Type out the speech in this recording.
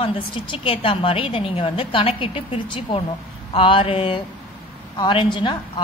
அந்த ஸ்டிச்சுக்கு ஏற்ற மாதிரி இதை நீங்கள் வந்து கணக்கிட்டு பிரித்து போடணும். 6 ஆரஞ்சுனா.